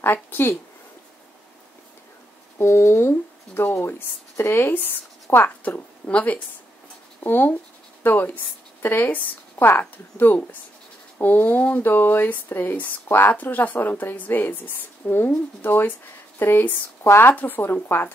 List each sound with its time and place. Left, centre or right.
0.0 s speech: left
2.6 s speech: left
4.6 s speech: left
5.6 s speech: left
7.2 s a woman's voice: left